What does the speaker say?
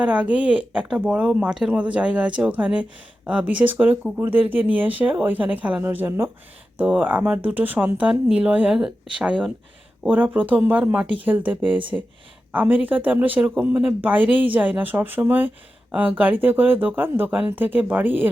আগেই একটা বড় মাঠের মতো জায়গা আছে, ওখানে বিশেষ করে কুকুরদেরকে নিয়ে এসে ওইখানে খেলানোর জন্য। তো আমার দুটো সন্তান নিলয় আর সায়ন, ওরা প্রথমবার মাটি খেলতে পেয়েছে। আমেরিকাতে আমরা সেরকম মানে বাইরেই যাই না, সব সময় গাড়িতে করে দোকান, দোকান থেকে বাড়ি।